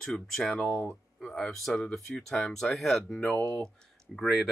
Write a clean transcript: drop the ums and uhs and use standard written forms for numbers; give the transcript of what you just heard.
YouTube channel, I've said it a few times, I had no great